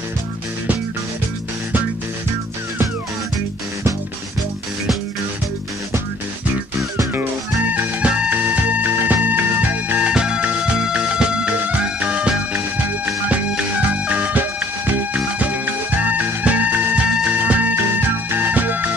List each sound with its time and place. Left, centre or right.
7.2 s music: right
13.6 s music: right